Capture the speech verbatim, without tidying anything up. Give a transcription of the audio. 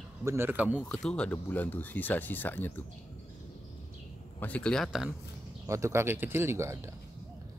Bener kamu tuh ada bulan tuh, sisa-sisanya tuh. Masih kelihatan. Waktu kakek kecil juga ada.